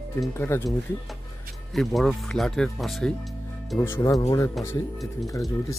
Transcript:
3 কাঠা জমিটি এই বড় ফ্ল্যাটের পাশেই এবং সোনার ভবনের পাশেই এই 3 কাঠা জমিটি।